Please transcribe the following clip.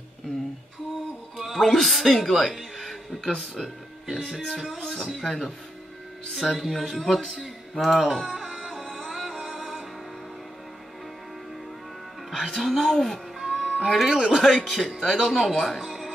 Promising, like, because yes, it's some kind of sad music, but well, I don't know, I really like it. I don't know why.